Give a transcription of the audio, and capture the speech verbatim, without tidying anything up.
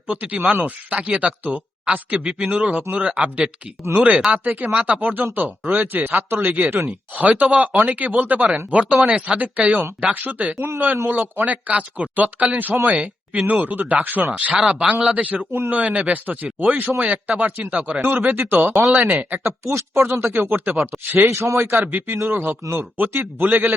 প্রতিটি মানুষ তাকিয়ে থাকতো, আজকে ভিপি নুরুল হক নূরের আপডেট কি। নূরের পা থেকে মাথা পর্যন্ত রয়েছে ছাত্রলীগের টনি। হয়তোবা অনেকেই বলতে পারেন, বর্তমানে সাদিক কায়েম ডাকসুতে উন্নয়নমূলক অনেক কাজ করত। তৎকালীন সময়ে ভিপি নূর শুধু ডাকসু না, সারা বাংলাদেশের উন্নয়নে ব্যস্ত ছিল। ওই সময় একটাবার চিন্তা করেন, নূর ব্যতীত অনলাইনে একটা পোস্ট পর্যন্ত কেউ করতে পারত। সেই সময়কার ভিপি নুরুল হক নূর অতীত ভুলে গেলে।